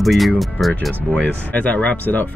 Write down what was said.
W purchase, boys. As that wraps it up.